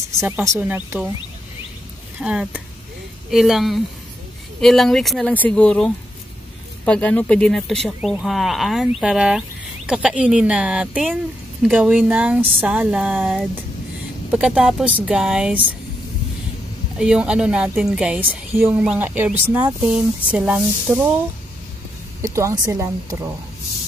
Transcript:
Sa paso na to. At ilang weeks na lang siguro pag ano, pwede na to siya kuhaan para kakainin natin, gawin ng salad. Pagkatapos guys, yung ano natin guys, yung mga herbs natin, cilantro. Ito ang cilantro.